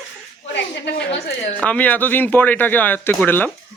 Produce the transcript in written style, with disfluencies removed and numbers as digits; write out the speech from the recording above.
আমি এতদিন পর এটাকে আয়ত্তে করলাম।